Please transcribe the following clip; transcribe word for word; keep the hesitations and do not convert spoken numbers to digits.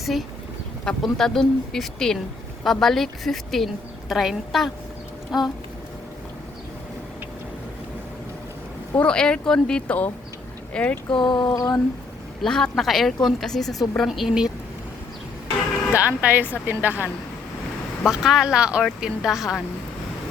Papunta dun fifteen, pabalik fifteen, thirty. Oh. Puro aircon dito, oh. Aircon. Lahat naka-aircon kasi sa sobrang init. Daan tayo sa tindahan. Bakala or tindahan.